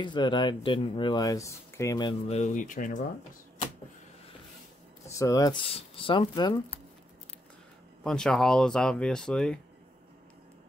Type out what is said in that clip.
That I didn't realize came in the Elite Trainer box. So that's something. Bunch of holos, obviously.